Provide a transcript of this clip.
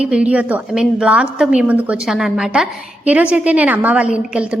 వీడియోతో, I mean బ్లాగ్తో మీ ముందుకు వచ్చాను అనమాట. ఈరోజైతే నేను అమ్మ వాళ్ళ ఇంటికి వెళ్తున్నాను.